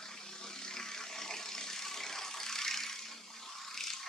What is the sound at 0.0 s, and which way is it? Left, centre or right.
Vehicle, centre.